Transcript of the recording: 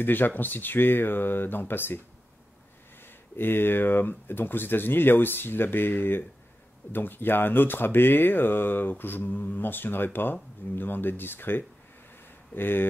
Déjà constitué dans le passé. Et donc aux États-Unis, il y a aussi l'abbé. Donc il y a un autre abbé que je ne mentionnerai pas, il me demande d'être discret. Et